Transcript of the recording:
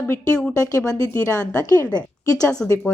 ಬಿಟ್ಟಿ ಊಟಕ್ಕೆ ಬಂದಿದ್ದೀರಾ ಅಂತ ಕೇಳಿದೆ. ಕಿಚ್ಚ ಸುದೀಪ್.